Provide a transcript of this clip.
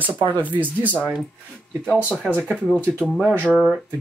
As a part of this design, it also has a capability to measure the